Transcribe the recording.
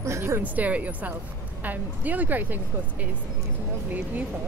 And you can steer it yourself. The other great thing, of course, is these lovely viewports.